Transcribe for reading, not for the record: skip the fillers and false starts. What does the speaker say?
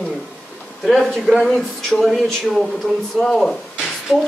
Тряпки границ человечьего потенциала. Стоп.